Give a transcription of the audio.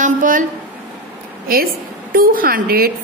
Example is 200.